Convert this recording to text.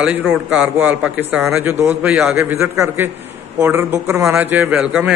College road cargo all Pakistan है। जो दोस्त भाई आगे विजिट करके ऑर्डर बुक करवाना चाहे welcome है।